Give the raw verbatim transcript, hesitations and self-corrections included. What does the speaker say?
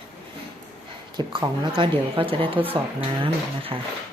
เก็บของแล้วก็เดี๋ยวก็จะได้ทดสอบน้ำนะคะ